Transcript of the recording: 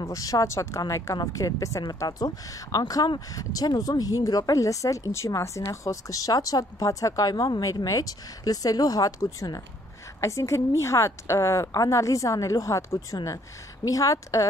Որ շատ-շատ կանայք կան, ովքեր այդպես են մտածում, անգամ չեն ուզում 5 րոպե լսել ինչի մասին է խոսքը, շատ-շատ բացակայում է մեր մեջ լսելու հատկությունը։ Այսինքն մի հատ անալիզ անելու հատկությունը, մի հատ։